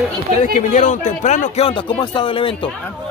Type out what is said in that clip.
Ustedes que vinieron temprano, ¿qué onda? ¿Cómo ha estado el evento?